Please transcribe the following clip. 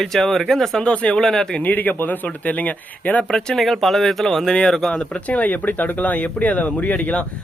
மகிழ்ச்சியாகவும் இருக்கு. இந்த சந்தோஷம் எவ்வளவு நேரத்துக்கு நீடிக்க போகுதுன்னு சொல்லிட்டு தெரியலங்க. ஏன்னா பிரச்சனைகள் பல விதத்துல வந்துனே இருக்கும். அந்த பிரச்சனைகளை எப்படி தடுக்கலாம், எப்படி அதை முறியடிக்கலாம்.